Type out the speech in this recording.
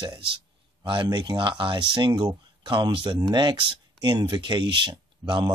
Right, making our eyes single, comes the next invocation.